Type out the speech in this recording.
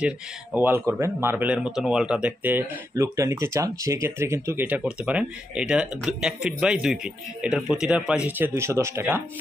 ওয়াল করবেন, মার্বেলের মতন ওয়ালটা দেখতে লুকটা নিতে চান, সেই ক্ষেত্রে কিন্তু এটা করতে পারেন। এটা 1 fit by 2 fit. এটার প্রতিটার প্রাইস হচ্ছে 210 টাকা।